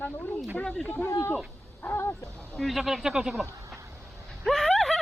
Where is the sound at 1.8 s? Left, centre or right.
Left.